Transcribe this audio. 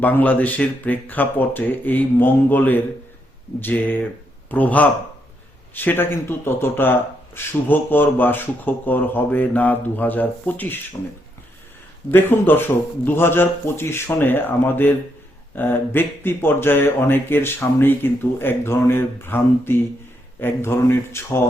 বাংলাদেশের প্রেক্ষাপটে এই মঙ্গলের যে প্রভাব সেটা কিন্তু ততটা শুভকর বা সুখকর হবে না 2025 সনে। দেখুন দর্শক, 2025 সনে আমাদের ব্যক্তি পর্যায়ে অনেকের সামনেই কিন্তু এক ধরনের ভ্রান্তি, এক ধরনের ছল।